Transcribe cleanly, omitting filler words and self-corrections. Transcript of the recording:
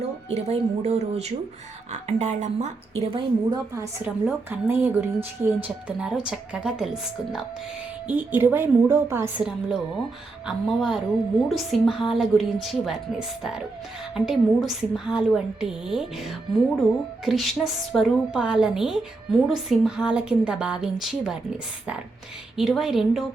23వ రోజు అండాళ్ళమ్మ 23వ పాసురంలో కన్నయ్య గురించి ఏం చెప్తున్నారో చక్కగా తెలుసుకుందాం. ఈ 23వ పాసురంలో అమ్మవారు 3 సింహాల గురించి వర్ణిస్తారు. అంటే 3 సింహాలు అంటే 3 కృష్ణ స్వరూపాలని 3 సింహాల కింద భావించి వర్ణిస్తారు. 22వ